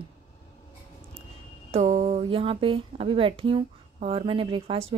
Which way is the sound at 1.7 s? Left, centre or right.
Right.